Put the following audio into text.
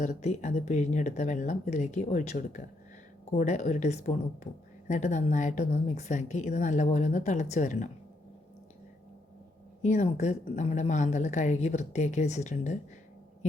കുതിർത്തി അത് പിഴിഞ്ഞെടുത്ത വെള്ളം ഇതിലേക്ക് ഒഴിച്ചു കൊടുക്കുക. കൂടെ 1 ടീസ്പൂൺ ഉപ്പും. എന്നിട്ട് നന്നായിട്ടൊന്ന് മിക്സാക്കി ഇത് നല്ലപോലെ ഒന്ന് തിളച്ച് വരണം. ഇനി നമുക്ക് നമ്മുടെ മാന്തൾ കഴുകി വൃത്തിയാക്കി വെച്ചിട്ടുണ്ട്.